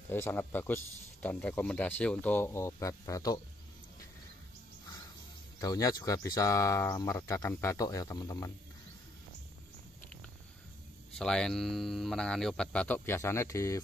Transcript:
Jadi sangat bagus dan rekomendasi untuk obat batuk. Daunnya juga bisa meredakan batuk ya teman-teman. Selain menangani obat batuk, biasanya di